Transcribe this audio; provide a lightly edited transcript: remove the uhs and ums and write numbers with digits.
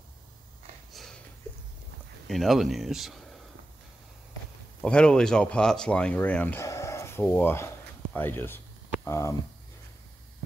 In other news, I've had all these old parts lying around for ages.